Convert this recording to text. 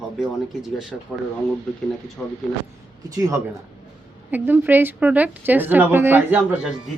হবে। অনেকে জিজ্ঞাসা করে রং উঠবে কিনা, কিছু হবে কিনা, কিছুই হবে না। একদম fresh product, just আপনাদের রিজনেবল প্রাইসে আমরা জাস্ট।